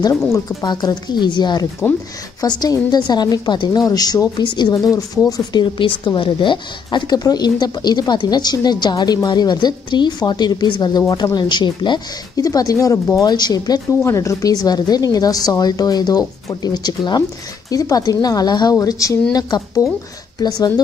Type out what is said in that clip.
உங்களுக்கு பார்க்குறதுக்கு ஈஸியாக இருக்கும். ஃபஸ்ட்டு இந்த செராமிக் பார்த்தீங்கன்னா ஒரு ஷோ பீஸ். இது வந்து ஒரு 450 ருபீஸ்க்கு வருது. அதுக்கப்புறம் இது பார்த்தீங்கன்னா சின்ன ஜாடி மாதிரி வருது, 340 ருபீஸ் வருது வாட்டர்மெலன் ஷேப்பில். இது பார்த்தீங்கன்னா ஒரு பால் ஷேப்பில் 200 ருபீஸ் வருது. நீங்கள் ஏதாவது சால்ட்டோ ஏதோ கொட்டி வச்சுக்கலாம். இது பார்த்தீங்கன்னா அழகாக ஒரு சின்ன கப்பும் ப்ளஸ் வந்து